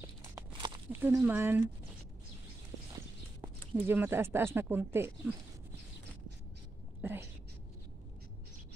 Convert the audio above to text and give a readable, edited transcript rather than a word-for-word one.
Ito naman, medyo mataas-taas na konti. Aray.